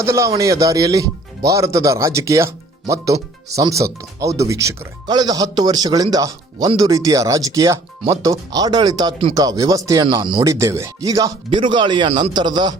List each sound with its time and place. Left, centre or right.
0.0 s speech: centre